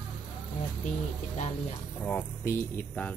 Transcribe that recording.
Roti Italia. Roti Italia.